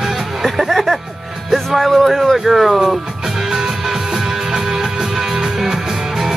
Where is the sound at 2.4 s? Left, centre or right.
Centre.